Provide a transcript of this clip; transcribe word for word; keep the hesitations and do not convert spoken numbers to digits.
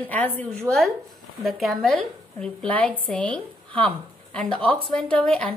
As usual, the camel replied saying, "Hum." And the ox went away and